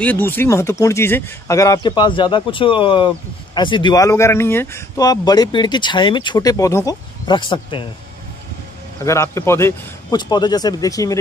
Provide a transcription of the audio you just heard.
ये दूसरी महत्वपूर्ण चीज़ है, अगर आपके पास ज़्यादा कुछ ऐसी दीवार वगैरह नहीं है तो आप बड़े पेड़ के छाये में छोटे पौधों को रख सकते हैं। अगर आपके पौधे, कुछ पौधे जैसे देखिए मेरे।